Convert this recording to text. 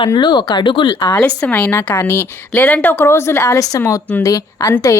పనులు ఒక అడుగు ఆలస్యమైనా కానీ, లేదంటే ఒక రోజు ఆలస్యం అవుతుంది అంతే.